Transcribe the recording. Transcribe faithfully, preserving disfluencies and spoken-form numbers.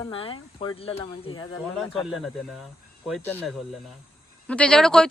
नाही पडलेला म्हणजे ह्या झालेला. तोंडान सोडले ना त्यानं, कोयत्यान नाही सोडलं ना. मग त्याच्याकडे कोयतो.